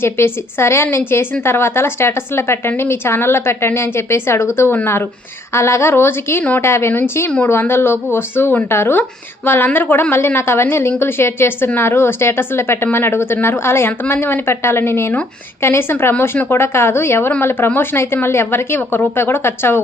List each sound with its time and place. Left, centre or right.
0.0 s a woman's voice: left